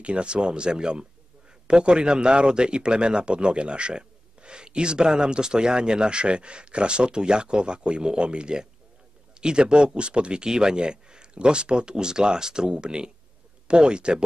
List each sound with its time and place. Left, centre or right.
0.0 s a man's voice: right